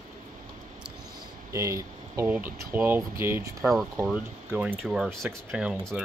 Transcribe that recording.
A old 12 gauge power cord going to our 6 panels that